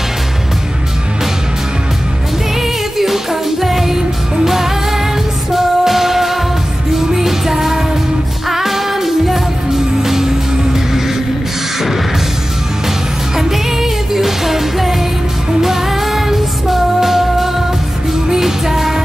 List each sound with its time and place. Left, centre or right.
3.0 s music: centre
13.4 s music: centre